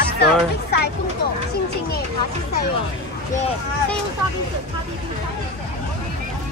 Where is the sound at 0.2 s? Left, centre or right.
Left.